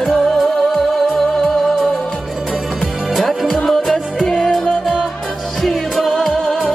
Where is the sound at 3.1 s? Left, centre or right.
Centre.